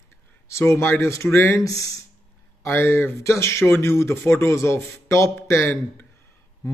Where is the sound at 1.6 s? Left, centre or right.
Left.